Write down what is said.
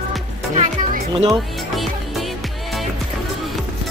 안녕.